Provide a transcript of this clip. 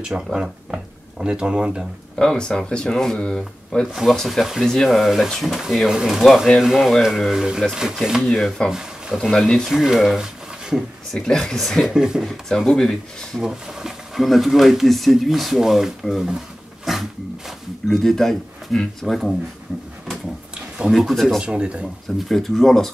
Voilà. En étant loin de la... Ah, mais c'est impressionnant de pouvoir se faire plaisir là-dessus. Et on voit réellement, ouais, l'aspect quali. Enfin, quand on a le nez dessus, c'est clair que c'est un beau bébé. Bon. Puis on a toujours été séduit sur le détail. C'est vrai qu'on porte beaucoup d'attention au détail. Ça nous plaît toujours lorsqu'on